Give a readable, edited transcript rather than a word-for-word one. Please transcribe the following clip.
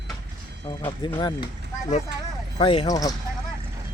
เอาครับทีมงานรถไฟเฮาครับ